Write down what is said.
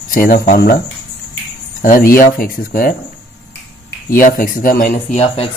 So இதான் formula. அதாவது e of x square, e of x square minus e of x.